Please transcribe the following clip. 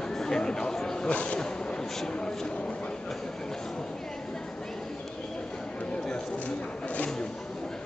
Geen.